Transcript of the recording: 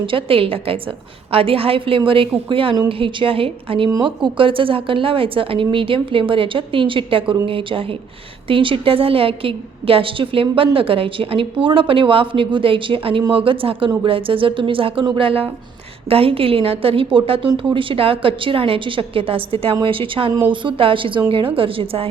चमचा तेल टाकायचं. आधी हाय फ्लेमवर एक उकळी आणून घ्यायची आहे आणि मग कुकरचं झाकण लावायचं आणि मीडियम फ्लेमवर याच्या 3 शिट्ट्या करून घ्यायच्या आहे. 3 शिट्ट्या झाल्या की गॅसची फ्लेम बंद करायची आणि पूर्णपणे वाफ निघू द्यायची आणि मगच झाकण उघडायचं. जर तुम्ही झाकण उघडायला घाई केली ना तर ही पोटातून थोडीशी डाळ कच्ची राहण्याची शक्यता असते, त्यामुळे अशी छान मऊसूत डाळ शिजवून घेणं गरजेचं आहे.